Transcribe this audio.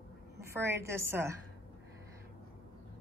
I'm afraid this